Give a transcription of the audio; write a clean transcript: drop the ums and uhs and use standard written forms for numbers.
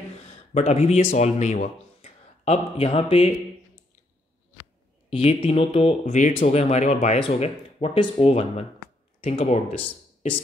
But अभी भी ये सॉल्व नहीं हुआ। अब यहाँ पे ये तीनों तो वेट्स हो गए हमारे और बायस हो गए। What is O11? Think about this.